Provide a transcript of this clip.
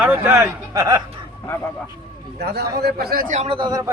আরো চাই। দাদা আমাদের পাশে আছে, আমরা দাদার পাশে।